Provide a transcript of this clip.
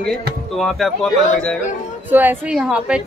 तो वहाँ पे आपको पता लग जाएगा। सो ऐसे यहाँ पे।